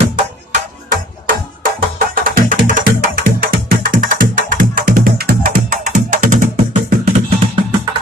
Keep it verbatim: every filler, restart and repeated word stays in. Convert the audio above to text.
(no speech)